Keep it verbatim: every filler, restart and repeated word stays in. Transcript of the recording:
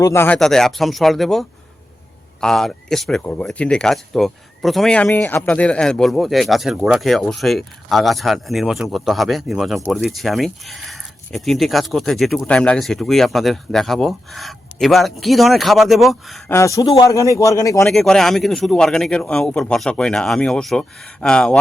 হলুদ না হয় তাতে অ্যাপসাম সল্ট দেবো আর স্প্রে করবো, এই তিনটে কাজ। তো প্রথমেই আমি আপনাদের বলবো যে গাছের গোড়াকে অবশ্যই আগাছা নির্বাচন করতে হবে, নির্বাচন করে দিচ্ছি আমি। এই তিনটে কাজ করতে যেটুকু টাইম লাগে সেটুকুই আপনাদের দেখাবো। এবার কী ধরনের খাবার দেবো? শুধু অর্গানিক অর্গানিক অনেকে করে, আমি কিন্তু শুধু অর্গানিকের উপর ভরসা করি না। আমি অবশ্য।